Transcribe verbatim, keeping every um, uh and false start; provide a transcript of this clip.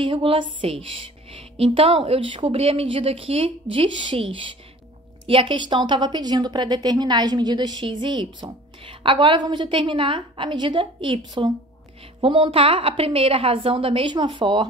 vírgula seis. Então, eu descobri a medida aqui de X. E a questão estava pedindo para determinar as medidas X e Y. Agora, vamos determinar a medida Y. Vou montar a primeira razão da mesma forma.